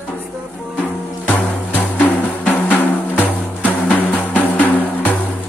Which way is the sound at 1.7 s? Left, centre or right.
Left.